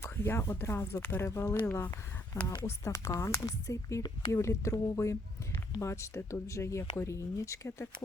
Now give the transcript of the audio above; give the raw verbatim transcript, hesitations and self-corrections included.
Я одразу перевалила у стакан ось цей півлітровий. Бачите, тут вже є коріннячки.